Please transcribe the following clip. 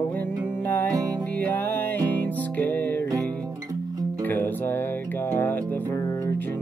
Going 90, I ain't scary, 'cause I got the Virgin.